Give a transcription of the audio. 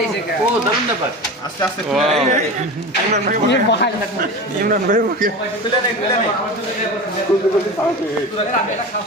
ও দারুণ ব্যাপার। আস্তে আস্তে। ইমরান ভাই। খুলে নে, খুলে নে।